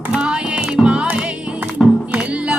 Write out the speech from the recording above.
மாயை மாயை. எல்லா.